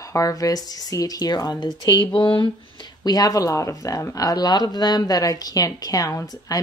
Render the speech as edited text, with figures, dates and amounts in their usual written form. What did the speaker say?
Harvest. You see it here on the table. We have a lot of them, a lot of them that I can't count.